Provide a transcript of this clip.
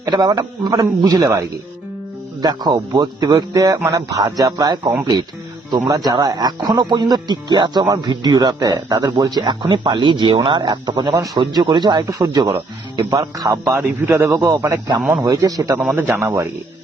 এটা ব্যাপারটা ব্যাপারটা বুঝলে আর কি। দেখো বকতে বকতে মানে ভাজা প্রায় কমপ্লিট। তোমরা যারা এখনো পর্যন্ত টিকে আছো আমার ভিডিওটাতে, তাদের বলছি এখনই পালিয়ে যেও না, আর এতক্ষণ যখন সহ্য করেছো আর একটু সহ্য করো। এবার খাবার রিভিউটা দেবো গো, মানে কেমন হয়েছে সেটা তোমাদের জানাবো আর কি।